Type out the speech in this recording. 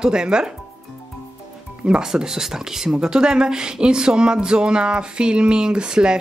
Denver. Basta, adesso è stanchissimo gatto Denver. Insomma, zona filming slash.